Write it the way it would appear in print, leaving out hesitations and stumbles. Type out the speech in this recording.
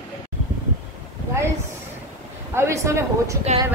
Guys अभी समय हो चुका है।